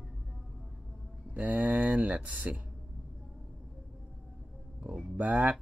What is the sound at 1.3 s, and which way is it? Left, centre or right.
Speech, right.